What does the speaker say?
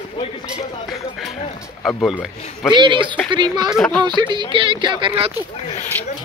अब बोल भाई। तेरी सुतरी मारू भोसड़ी के, क्या कर रहा तू?